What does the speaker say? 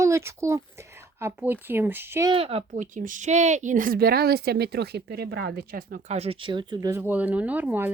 Голочку, а потім ще, а потім ще. І назбиралися, ми трохи перебрали, чесно кажучи, оцю дозволену норму, але.